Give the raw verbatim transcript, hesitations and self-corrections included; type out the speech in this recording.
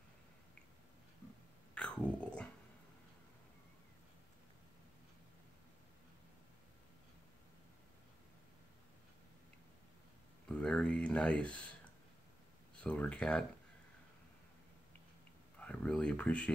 Cool. Very nice, Silver Cat. I really appreciate